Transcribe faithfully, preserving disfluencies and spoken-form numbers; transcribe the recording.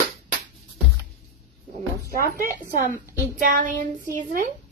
Almost dropped it. Some Italian seasoning.